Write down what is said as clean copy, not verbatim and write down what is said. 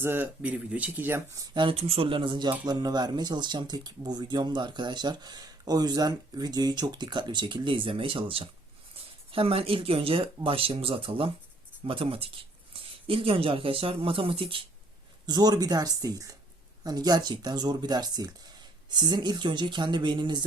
Bir video çekeceğim. Yani tüm sorularınızın cevaplarını vermeye çalışacağım tek bu videomda arkadaşlar. O yüzden videoyu çok dikkatli bir şekilde izlemeye çalışın. Hemen ilk önce başlığımızı atalım. Matematik. İlk önce arkadaşlar, matematik zor bir ders değil. Hani gerçekten zor bir ders değil. Sizin ilk önce kendi beyninizde